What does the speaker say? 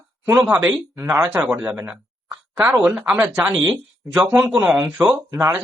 কোনোভাবেই নাড়াচাড়া করা যাবে না, কারণ আমরা জানি যখন কোনো অংশ নাড়াচাড়া।